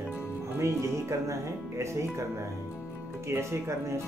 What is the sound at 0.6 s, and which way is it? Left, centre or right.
Speech, right.